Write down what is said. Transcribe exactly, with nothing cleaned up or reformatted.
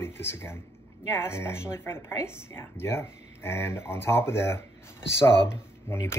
Eat this again. Yeah, especially for the price. Yeah. Yeah. And on top of the sub, when you pay